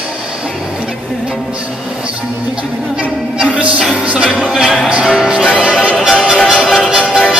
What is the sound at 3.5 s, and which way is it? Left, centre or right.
Music, right.